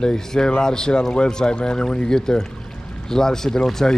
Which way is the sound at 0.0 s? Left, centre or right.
Centre.